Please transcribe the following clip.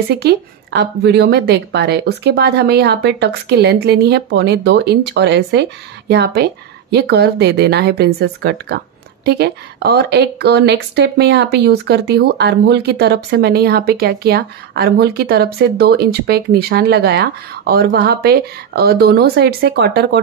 जैसे कि आप वीडियो में देख पा रहे हैं। उसके बाद हमें यहाँ पे टक्स की लेंथ लेनी है 1.75 इंच और ऐसे यहाँ पे ये कर्व दे देना है प्रिंसेस कट का, ठीक है। और एक नेक्स्ट स्टेप में यहाँ पे यूज करती हूँ आर्महोल की तरफ से। मैंने यहाँ पे क्या किया, आर्महोल की तरफ से 2 इंच पे एक निशान लगाया और वहाँ पे दोनों साइड से क्वार्टर।